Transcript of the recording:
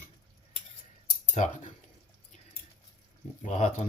Так. Багато.